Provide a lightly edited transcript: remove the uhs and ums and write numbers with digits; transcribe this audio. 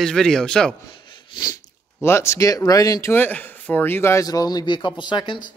Video. So let's get right into it. For you guys, it'll only be a couple seconds.